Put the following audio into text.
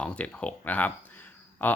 276 นะครับ